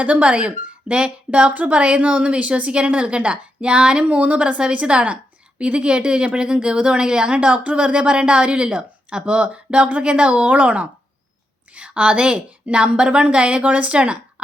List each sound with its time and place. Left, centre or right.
0.0 s speech: right
4.0 s speech: right; by 7.3 s centre
7.4 s a woman's voice: right